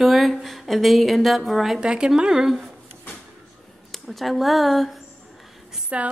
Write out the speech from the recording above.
Door, and then you end up right back in my room, which I love. So.